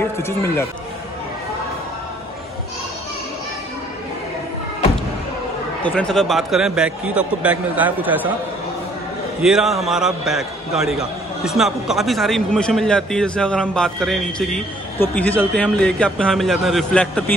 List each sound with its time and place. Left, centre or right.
0.0 s speech: centre
5.8 s a man's voice: centre
9.4 s a man's voice: centre